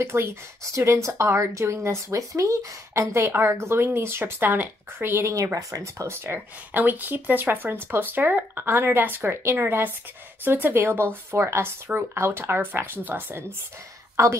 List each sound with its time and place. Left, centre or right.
0.0 s speech: right
5.3 s speech: right
14.2 s a woman's voice: right